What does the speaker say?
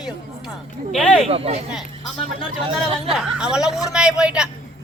ஏய், ஆமா, முன்னோர்ச்சி வந்தாரா வாங்க. அவெல்லாம் ஊர் மேய போயிட்டா.